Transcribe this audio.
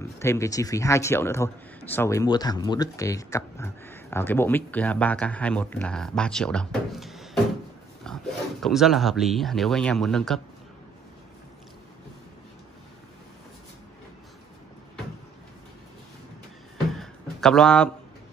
Thêm cái chi phí 2 triệu nữa thôi so với mua thẳng, mua đứt cái cặp cái bộ mic 3K21 là 3 triệu đồng. Đó. Cũng rất là hợp lý nếu anh em muốn nâng cấp. Cặp loa.